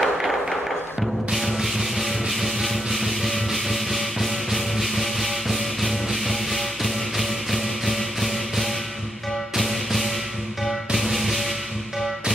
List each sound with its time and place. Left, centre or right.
0.0 s tap: centre
1.3 s music: centre